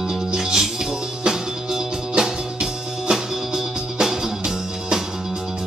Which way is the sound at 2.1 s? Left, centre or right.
Centre.